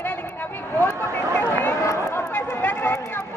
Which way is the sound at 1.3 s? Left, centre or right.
Left.